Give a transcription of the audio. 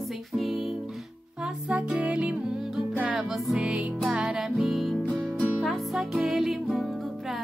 Sem fim. Faça aquele mundo pra você e para mim. Faça aquele mundo pra